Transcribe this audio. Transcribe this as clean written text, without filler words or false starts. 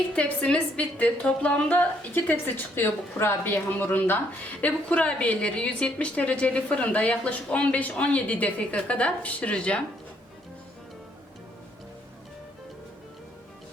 İlk tepsimiz bitti. Toplamda iki tepsi çıkıyor bu kurabiye hamurundan. Ve bu kurabiyeleri 170 dereceli fırında yaklaşık 15-17 dakika kadar pişireceğim.